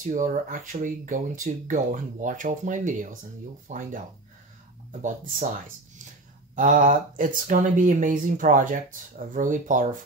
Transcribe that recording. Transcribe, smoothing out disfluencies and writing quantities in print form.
You are actually going to go and watch all of my videos and you'll find out about the size. It's gonna be an amazing project, really powerful.